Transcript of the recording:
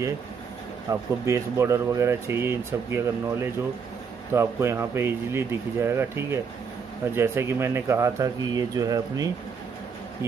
आपको base border वगैरह चाहिए, इन सब की अगर नॉलेज हो तो आपको यहाँ पे इजीली दिख जाएगा, ठीक है। और जैसे कि मैंने कहा था कि ये जो है अपनी।